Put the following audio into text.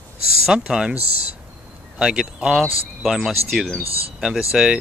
Sometimes I get asked by my students and they say,